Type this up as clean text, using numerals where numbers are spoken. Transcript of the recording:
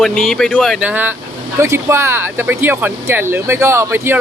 วันนี้ไปด้วยนะฮะ ก็คิดว่าจะไปเที่ยวขอนแก่นหรือไม่ก็ไปเที่ยว